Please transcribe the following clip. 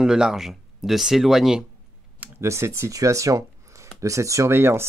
Le large, de s'éloigner de cette situation, de cette surveillance.